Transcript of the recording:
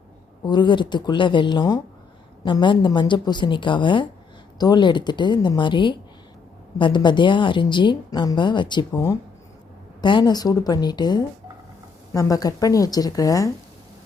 உருகிறதுக்குள்ளே வெல்லம் நம்ம இந்த மஞ்சள் பூசணிக்காவை தோல் எடுத்துகிட்டு இந்த மாதிரி பத பதையாக அரிஞ்சு நம்ம வச்சுப்போம். பேனை சூடு பண்ணிவிட்டு நம்ம கட் பண்ணி வச்சுருக்கிற.